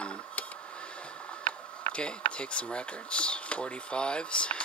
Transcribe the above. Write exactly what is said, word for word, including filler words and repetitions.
Okay, take some records, forty-fives.